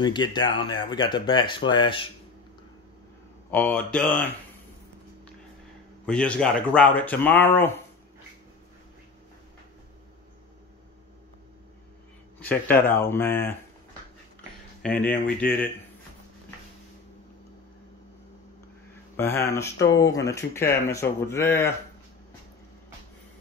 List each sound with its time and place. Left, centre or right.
0.0 s speech: centre
3.5 s speech: centre
6.0 s speech: centre
12.4 s speech: centre
14.8 s speech: centre
19.1 s speech: centre